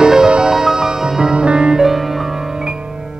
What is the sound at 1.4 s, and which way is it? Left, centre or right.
Music, right.